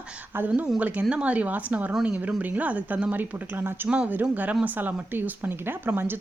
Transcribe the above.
அது வந்து உங்களுக்கு எந்த மாதிரி வாசனை வரணும்னு நீங்கள் விரும்புகிறீங்களோ அதுக்கு தகுந்த மாதிரி போட்டுக்கலாம். நான் சும்மா வெறும் கரம் மசாலா மட்டும் யூஸ் பண்ணிக்கிறேன். அப்புறம் மஞ்சள்.